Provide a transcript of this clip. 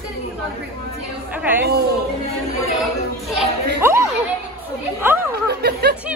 Okay. Oh! Oh!